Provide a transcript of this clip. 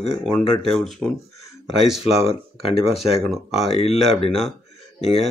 1.5 table spoon rice flower கண்டிப்பாக சேர்க்கணும். இல்லை அப்படின்னா நீங்கள்.